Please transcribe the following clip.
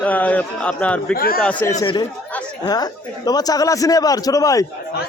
আপনার বিক্রেতা আছে এই সাইডে। হ্যাঁ, তোমার ছাগল আছে না এবার ছোট ভাই?